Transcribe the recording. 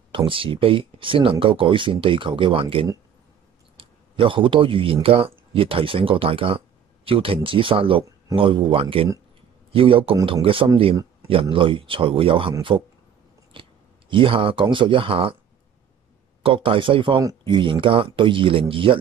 同慈悲，先能夠改善地球嘅環境。有好多預言家亦提醒過大家，要停止殺戮，愛護環境，要有共同嘅心念，人類才會有幸福。以下講述一下各大西方預言家對2021。